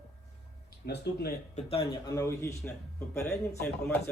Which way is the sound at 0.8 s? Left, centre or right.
Left.